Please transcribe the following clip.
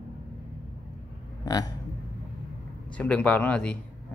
Xem đường vào nó là gì.